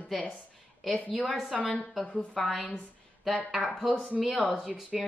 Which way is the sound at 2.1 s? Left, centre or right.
Centre.